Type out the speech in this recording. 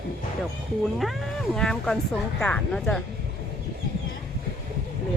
ดอกคูณงามงามก่อนสงกรานต์เนาะจ้ะ เหลื